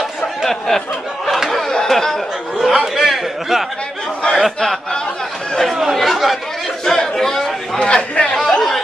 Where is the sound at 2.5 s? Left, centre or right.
Centre.